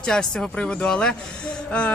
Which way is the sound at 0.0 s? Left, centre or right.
Centre.